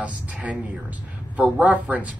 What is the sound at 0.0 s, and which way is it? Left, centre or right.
A woman's voice, centre.